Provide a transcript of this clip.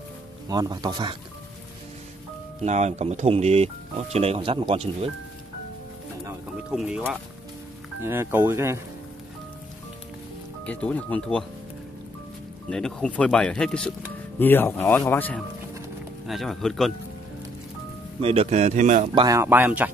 Ngon và to phạc. Nào em cầm cái thùng đi. Ô, trên đấy còn dắt một con trên dưới. Này, nào cầm cái thùng đi các bác. Cầu cái túi này không thua. Đấy, nó không phơi bày hết cái sự nhiều của nó cho bác xem. Này chắc phải hơn cân. Mới được thêm ba em chạch.